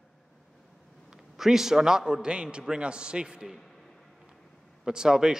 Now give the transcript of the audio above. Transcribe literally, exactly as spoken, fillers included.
Priests are not ordained to bring us safety, but salvation.